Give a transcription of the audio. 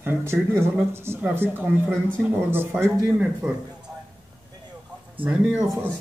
And 3D holographic conferencing over the 5G network. Many of us